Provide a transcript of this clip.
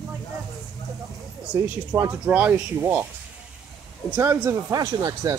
See, she's trying to dry as she walks. In terms of a fashion accessory,